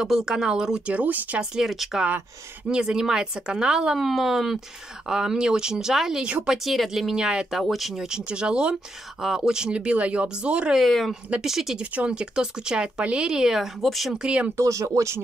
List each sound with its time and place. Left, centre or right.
0.0 s speech: centre
0.9 s speech: right
1.4 s speech: centre
4.0 s speech: centre
6.2 s speech: right
6.5 s speech: centre
10.8 s speech: centre
11.8 s speech: right; by 14.1 s centre
14.1 s speech: centre
14.6 s speech: right